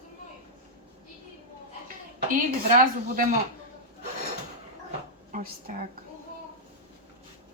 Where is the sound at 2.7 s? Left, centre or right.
Right.